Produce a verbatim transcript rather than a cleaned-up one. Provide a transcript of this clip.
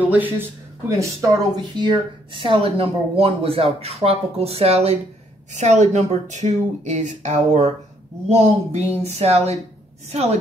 Delicious. We're gonna start over here. Salad number one was our tropical salad. Salad number two is our long bean salad. Salad